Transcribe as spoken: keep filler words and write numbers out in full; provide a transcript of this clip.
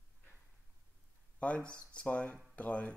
Eins, zwei, drei.